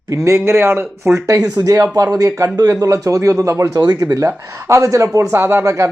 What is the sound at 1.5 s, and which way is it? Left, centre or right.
Speech, right.